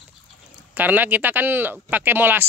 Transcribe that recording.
Karena kita kan pakai molase.